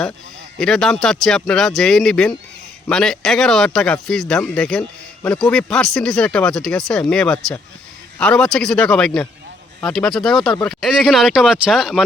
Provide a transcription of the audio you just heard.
এটার দাম চাচ্ছে আপনারা যেই নেবেন মানে 11,000 টাকা ফিস দাম। দেখেন মানে খুবই পার্সেন্টেজের একটা বাচ্চা, ঠিক আছে, মেয়ে বাচ্চা। আরও বাচ্চা কিছু দেখো বাইক না, পাটি বাচ্চা দেখো। তারপর এই দেখেন আরেকটা বাচ্চা, মানে।